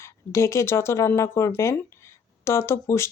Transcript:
ঢেকে যত রান্না করবেন তত পুষ্টি।